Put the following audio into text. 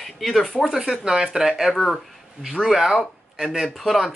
Either fourth or fifth knife that I ever drew out and then put on